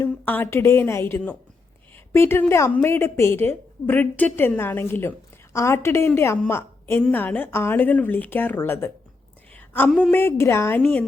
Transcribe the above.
ആട്ടിടയനായിരുന്നു. പീറ്ററിന്റെ അമ്മയുടെ പേര് ബ്രിഡ്ജറ്റ് എന്നാണെങ്കിലും ആട്ടിടയന്റെ അമ്മ എന്നാണ് ആളുകൾ വിളിക്കാറുള്ളത്. അമ്മുമ്മയെ ഗ്രാനി.